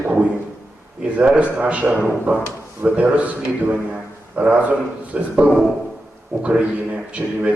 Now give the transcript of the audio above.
Слідкуємо. І зараз наша група веде розслідування разом з СБУ України в Чернівецькій.